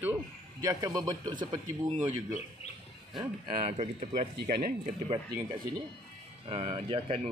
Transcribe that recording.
Tu dia akan berbentuk seperti bunga juga. Kalau kita perhatikan, kita perhatikan kat sini, dia akan.